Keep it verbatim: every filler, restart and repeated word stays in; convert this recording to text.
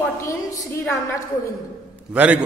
Fourteen Shri Ramnath Kovind. Very good.